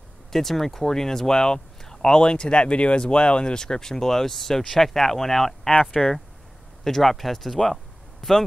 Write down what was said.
Did some recording as well. I'll link to that video as well in the description below, so check that one out after the drop test as well. The phone